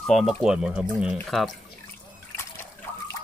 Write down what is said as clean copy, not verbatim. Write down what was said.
ฟอร์มประกวดหมดครับพวกนี้ ครับ